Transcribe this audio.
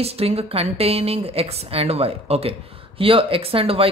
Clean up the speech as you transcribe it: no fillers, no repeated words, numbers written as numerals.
String containing x and y. Okay, here x and y.